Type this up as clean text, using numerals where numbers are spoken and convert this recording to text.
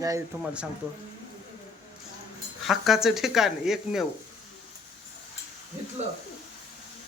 काय तुम्हाला सांगतो, हक्काचं ठिकाण एकमेव. इथलं.